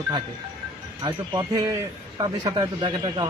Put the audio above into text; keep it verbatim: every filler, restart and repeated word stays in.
থাকে, হয়তো পথে তাদের সাথে হয়তো দেখা টাকা।